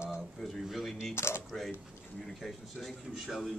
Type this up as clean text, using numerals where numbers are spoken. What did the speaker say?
Because we really need to upgrade the communication system. Thank you, Shelley.